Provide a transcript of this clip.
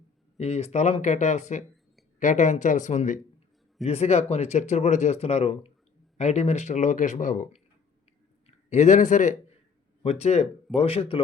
ఈ స్థలం కేటాయించాల్సి ఉంది. ఈ దిశగా కొన్ని చర్చలు కూడా చేస్తున్నారు IT minister Lokesh Babu. ఏదైనా సరే వచ్చే భవిష్యత్తులో.